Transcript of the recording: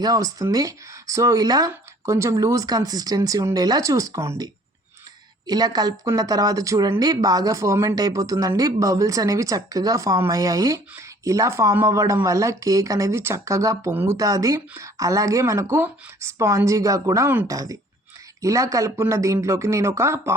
వస్తుంది. సో ఇలా కొంచెం లూజ్ కన్సిస్టెన్సీ ఉండేలా చూసుకోండి. ఇలా కలుపుకున్న తర్వాత చూడండి, బాగా ఫర్మెంట్ అయిపోతుందండి. బబుల్స్ అనేవి చక్కగా ఫామ్ అయ్యాయి. ఇలా ఫామ్ అవ్వడం వల్ల కేక్ అనేది చక్కగా పొంగుతుంది, అలాగే మనకు స్పాంజీగా కూడా ఉంటుంది. ఇలా కలుపుకున్న దీంట్లోకి నేను ఒక